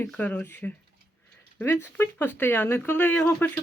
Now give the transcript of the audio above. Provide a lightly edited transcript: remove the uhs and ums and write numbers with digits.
Коротше. Він спить постійно, і коли я його хочу.